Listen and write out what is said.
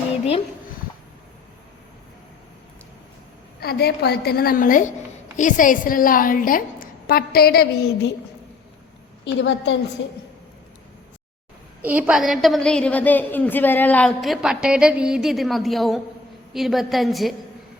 വീതിയും അതേപോലെ തന്നെ നമ്മൾ ഈ സൈസിലുള്ള ആളുടെ പട്ടയുടെ വീതി 25. ഈ 18 മുതൽ 20 ഇഞ്ച് വരെയുള്ള ആൾക്ക് പട്ടയുടെ വീതി ഇത് മതിയാവും, 25.